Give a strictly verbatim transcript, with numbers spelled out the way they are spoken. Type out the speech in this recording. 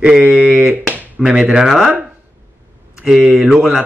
Eh, me meteré a nadar. Eh, luego en la